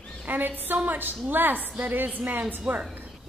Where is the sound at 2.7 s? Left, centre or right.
Right.